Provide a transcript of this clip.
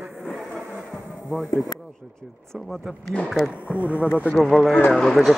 Wojtek, proszę cię, co ma ta piłka, kurwa, do tego woleja, do tego